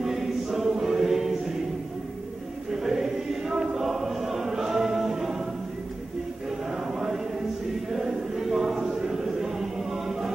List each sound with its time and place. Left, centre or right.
0.0 s choir: centre
2.7 s choir: centre
6.7 s chant: centre
7.9 s a sound: centre